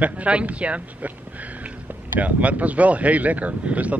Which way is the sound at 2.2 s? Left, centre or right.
Right.